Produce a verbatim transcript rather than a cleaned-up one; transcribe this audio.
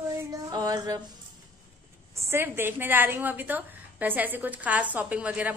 और सिर्फ देखने जा रही हूँ अभी तो, वैसे ऐसे कुछ खास शॉपिंग वगैरह।